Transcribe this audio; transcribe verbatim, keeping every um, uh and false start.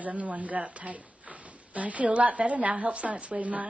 I'm the one who got uptight. But I feel a lot better now. Help's on its way to my